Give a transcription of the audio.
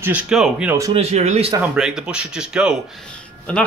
Just go. You know, as soon as you release the handbrake, the bus should just go. And